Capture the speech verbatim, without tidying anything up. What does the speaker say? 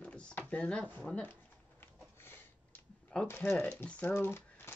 It was bent up, wasn't it? Okay, so.